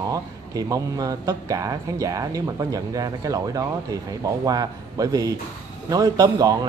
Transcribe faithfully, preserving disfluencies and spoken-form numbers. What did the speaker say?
Thì mong tất cả khán giả nếu mà có nhận ra cái lỗi đó thì hãy bỏ qua, bởi vì nói tóm gọn.